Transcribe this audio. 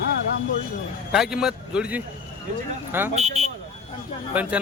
हा, रामबोळी. काय किंमत जोडीची? हा, 95.